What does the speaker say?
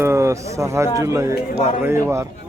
6 जुलै, वार रविवार.